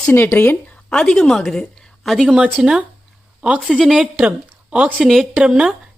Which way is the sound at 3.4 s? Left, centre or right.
Right.